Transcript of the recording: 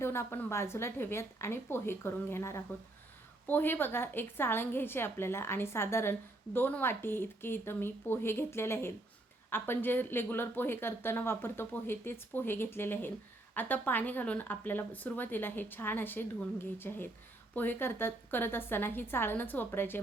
ठेवून आपण बाजूला ठेवूयात आणि पोहे करून घेणार आहोत. पोहे बघा, एक चाळण घ्यायची आपल्याला आणि साधारण 2 वाटी इतके इथं मी पोहे घेतलेले आहेत. आपण जे रेग्युलर पोहे करताना वापरतो पोहे, तेच पोहे घेतलेले आहेत. आता पाणी घालून आपल्याला सुरुवातीला हे छान असे धुवून घ्यायचे आहेत. पोहे करत असताना ही चाळणच वापरायची.